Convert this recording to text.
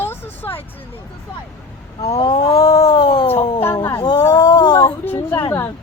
都是帅之类。 오. 적당한. 오. 중간.